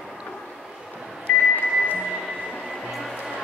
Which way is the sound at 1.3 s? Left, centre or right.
Left.